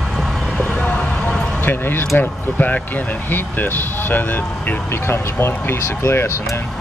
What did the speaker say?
Okay, now he's going to go back in and heat this so that it becomes one piece of glass, and then